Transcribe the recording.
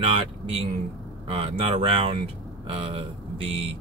Not being not around the